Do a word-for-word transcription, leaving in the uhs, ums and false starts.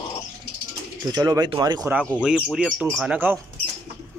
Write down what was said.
तो चलो भाई तुम्हारी खुराक हो गई है पूरी, अब तुम खाना खाओ।